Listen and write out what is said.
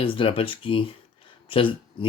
Zdrapeczki przez.